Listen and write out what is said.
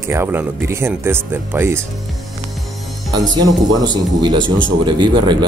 que hablan los dirigentes del país. Anciano cubano sin jubilación sobrevive arreglando